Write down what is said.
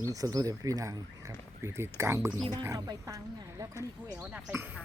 สวนสมเด็จพระพี่นางครับอยู่ที่กลางบึงที่ หนองหาน ว่าเราไปตังอ่ะแล้วคนนี้ครูเอ๋วน่ะไปข